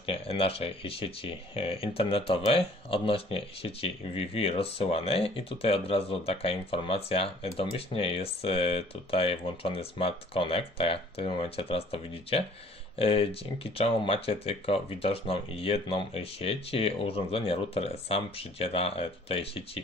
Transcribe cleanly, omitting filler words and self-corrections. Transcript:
Naszej sieci internetowej, odnośnie sieci Wi-Fi rozsyłanej i tutaj od razu taka informacja, domyślnie jest tutaj włączony Smart Connect, tak jak w tym momencie teraz to widzicie, dzięki czemu macie tylko widoczną jedną sieć. Urządzenie router sam przydziela tutaj sieci.